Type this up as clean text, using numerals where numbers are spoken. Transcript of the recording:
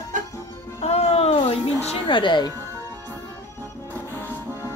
Oh, you mean Shinra Day.